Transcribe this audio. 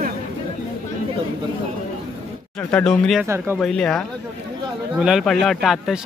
शकता डोंगरियासारखा बैल आहे हा. गुलाल पडला वाटतं आता.